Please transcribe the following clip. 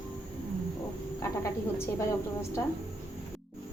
ও কাটাকাটি হচ্ছে এবারে অক্টোপাসটা।